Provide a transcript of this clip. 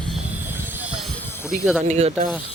குடிக்க தண்ணி கேட்டால்.